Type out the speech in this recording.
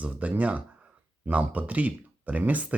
Завдання. Нам потрібно перемістити.